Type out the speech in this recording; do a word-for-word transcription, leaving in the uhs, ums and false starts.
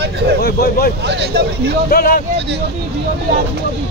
Boy boy boy. B O B B O B B O B R B O B.